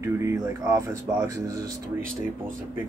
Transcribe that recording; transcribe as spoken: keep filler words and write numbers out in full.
Duty like office boxes, there's three staples, they're big.